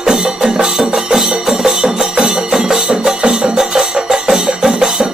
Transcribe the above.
(no speech)